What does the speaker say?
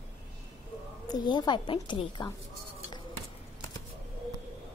तो ये 5.3 का।